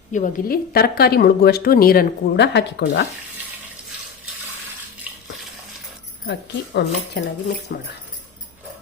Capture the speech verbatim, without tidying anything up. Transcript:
ಇವಾಗ ಇಲ್ಲಿ ತರಕಾರಿ ಮುಳುಗುವಷ್ಟು ನೀರನ್ನು ಕೂಡ ಹಾಕಿಕೊಳ್ಳುವ. ಹಾಕಿ ಒಮ್ಮೆ ಚೆನ್ನಾಗಿ ಮಿಕ್ಸ್ ಮಾಡುವ.